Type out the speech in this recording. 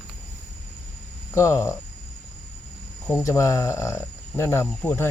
ก็ คงจะมา แนะนำพูดให้